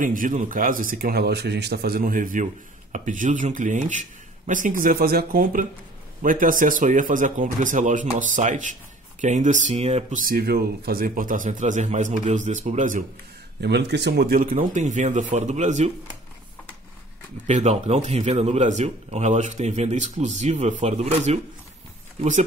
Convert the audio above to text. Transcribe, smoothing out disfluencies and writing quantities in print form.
Vendido no caso, esse aqui é um relógio que a gente está fazendo um review a pedido de um cliente, mas quem quiser fazer a compra vai ter acesso aí a fazer a compra desse relógio no nosso site, que ainda assim é possível fazer a importação e trazer mais modelos desses para o Brasil. Lembrando que esse é um modelo que não tem venda fora do Brasil, perdão, que não tem venda no Brasil, é um relógio que tem venda exclusiva fora do Brasil, e você